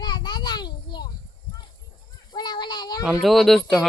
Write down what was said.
આમ જોવો દોસ્તો.